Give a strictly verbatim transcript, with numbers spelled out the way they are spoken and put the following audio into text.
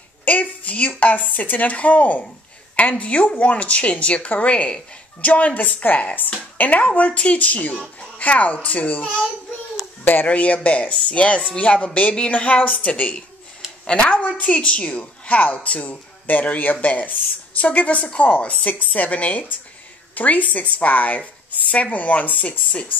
If you are sitting at home and you want to change your career, join this class and I will teach you how to better your best. Yes, we have a baby in the house today. And I will teach you how to better your best. So give us a call, six seven eight, three six five, seven one six six.